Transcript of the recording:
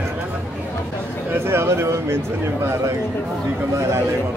Kasi ako, di ba, minsan yung parang hindi ko maalala yung mga